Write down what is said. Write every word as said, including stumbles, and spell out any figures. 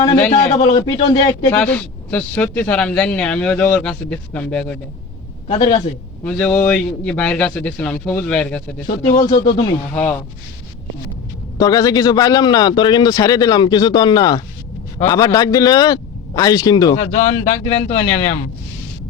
মানে মিথ্যা কথা বলো, পিটন দিয়ে একটা স্যার, স্যার, সত্যি স্যার আমি জানি না, আমি ওই যে ওর কাছে দেখছিলাম ব্যাগ ওইটা। কাদের কাছে? ওই যে ওই ই ভাইয়ের কাছে দেখছিলাম, সবুজ ভাইয়ের কাছে দেখছিলাম। সত্যি বলছো তো তুমি? হ্যাঁ। তোর কাছে কিছু পাইলাম না, তোর কিন্তু ছাড়িয়ে দিলাম, কিছু তোর না। আবার ডাক দিলে আইস কিন্তু। স্যার যখন ডাক দিবেন তো আমি আম।